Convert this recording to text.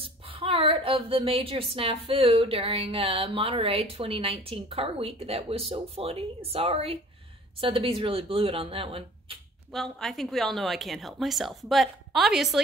Part of the major snafu during Monterey 2019 Car Week that was so funny. Sorry. Sotheby's really blew it on that one. Well, I think we all know I can't help myself, but obviously.